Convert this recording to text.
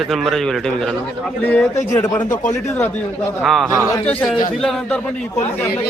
नंबरची क्वालिटी मित्रांनो. आपली A ते झेड पर्यंत क्वालिटीच राहते दादा. हा, हा. वरच्या शाळेत दिल्यानंतर पण ही क्वालिटी.